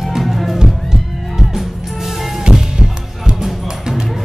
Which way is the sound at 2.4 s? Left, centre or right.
Right.